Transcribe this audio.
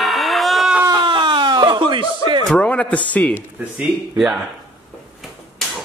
Wow! Holy shit! Throw one at the C. The C? Yeah.